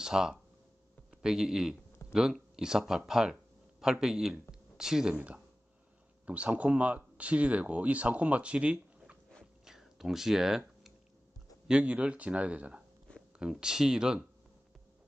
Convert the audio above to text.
4 빼기 1은 2, 4, 8, 8, 8 빼기 1, 7이 됩니다. 그럼 3,7이 되고 이 3,7이 동시에 여기를 지나야 되잖아. 그럼 7은